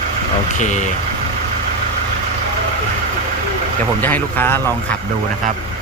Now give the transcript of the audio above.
โอเค เดี๋ยวผมจะให้ลูกค้าลองขับดูนะครับ